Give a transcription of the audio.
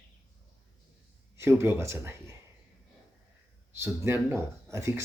हे उपयोगाचं नाही आहे. सुज्ञांना अधिक.